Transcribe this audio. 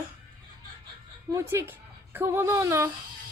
Mutik, kovala onu.